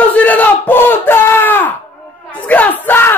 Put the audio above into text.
Filho da puta! Desgraçado!